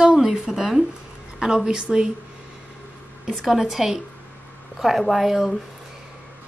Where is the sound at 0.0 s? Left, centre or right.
Centre.